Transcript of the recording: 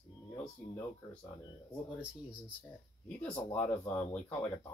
You don't see no curse on any of that stuff. What does he use instead? He does a lot of what we call like a